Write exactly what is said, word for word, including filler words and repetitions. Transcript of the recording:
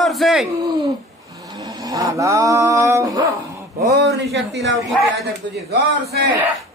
से. हा, लाव, पूर्ण शक्ती लाव. किती आहे तर तुझी, जोर से.